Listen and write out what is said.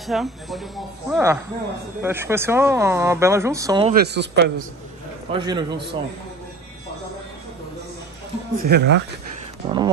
Ah, acho que vai ser uma bela junção. Vamos ver se os pés. Imagina a junção. Será que... Mano,